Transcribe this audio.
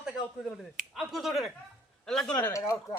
Out করে দাও। Out করে দাও, লাগতো না। আউট।